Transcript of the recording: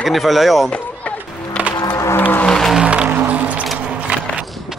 Kan ni följa Jan?